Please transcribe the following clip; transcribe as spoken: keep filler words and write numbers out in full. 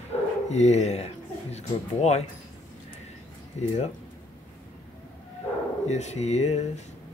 Yeah, he's a good boy. Yep. Yes, he is.